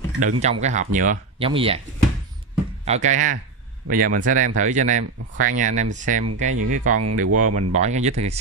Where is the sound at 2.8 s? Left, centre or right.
Centre.